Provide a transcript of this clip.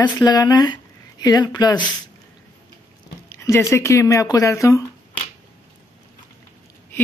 लगाना है, इधर प्लस। जैसे कि मैं आपको बताता हूँ।